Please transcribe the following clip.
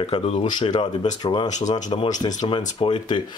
Doduše i radi bez problema, što znači da možete instrument spojiti.